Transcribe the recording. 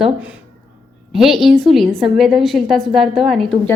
हे इन्सुलिन संवेदनशीलता सुधारतं आणि तुमच्या